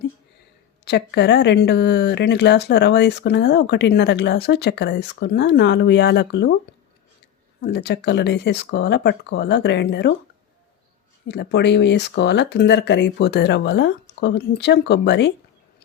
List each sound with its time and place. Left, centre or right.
0.9 s speech: left
7.6 s speech: left
11.3 s speech: left